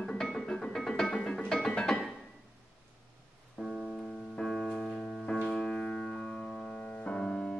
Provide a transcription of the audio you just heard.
(no speech)